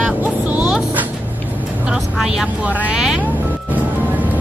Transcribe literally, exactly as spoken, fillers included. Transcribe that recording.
Usus, terus ayam goreng.